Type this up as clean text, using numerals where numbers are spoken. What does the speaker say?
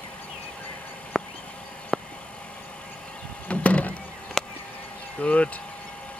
Good.